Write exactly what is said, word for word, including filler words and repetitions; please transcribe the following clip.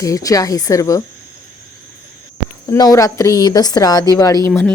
घ्यायची आहे सर्व. नवरात्री, दसरा, दिवाळी म्हणलं.